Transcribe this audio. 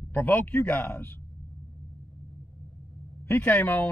Provoke you guys. He came on.